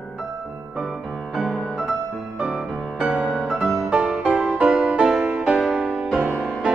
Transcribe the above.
(no speech)